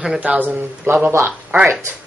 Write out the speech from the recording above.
100,000, blah, blah, blah. All right.